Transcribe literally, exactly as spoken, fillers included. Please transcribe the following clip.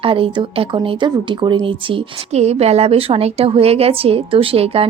আর এই তো এখন এই তো রুটি করে নিচ্ছি। আজকে বেলা বেশ অনেকটা হয়ে গেছে, তো সেই কারণে।